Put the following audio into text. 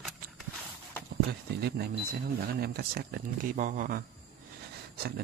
Ok, thì clip này mình sẽ hướng dẫn anh em cách xác định cái bo, xác định.